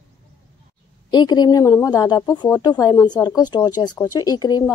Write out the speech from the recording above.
ఈ క్రీమ్ని మనము దాదాపు 4 to 5 months వరకు స్టోర్ చేసుకోవచ్చు. ఈ క్రీమ్.